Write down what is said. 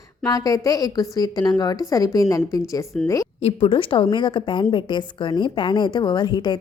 మాకైతే ఎక్కువ స్వీట్ తినాం కాబట్టి సరిపోయింది అనిపించేసింది. ఇప్పుడు స్టవ్ మీద ఒక ప్యాన్ పెట్టేసుకొని ప్యాన్ అయితే ఓవర్ హీట్ అయితే.